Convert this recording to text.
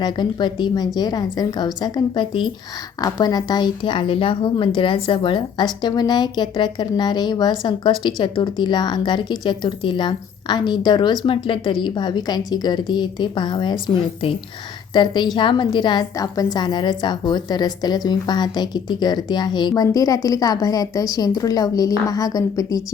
गणपती म्हणजे रांजणगावचा गणपती. आपण आता इथे आलेलो आहोत मंदिराजवळ. अष्टविनायक यात्रा करणारे व संकष्टी चतुर्थीला, अंगारकी चतुर्थीला आणि दररोज म्हटलं तरी भाविकांची गर्दी येथे पाहावयास मिळते. तर ते ह्या मंदिरात आपण जाणारच आहोत. तर रस्त्याला तुम्ही पाहताय किती गर्दी आहे. मंदिरातील गाभाऱ्यात शेंदूर लावलेली महागणपतीची.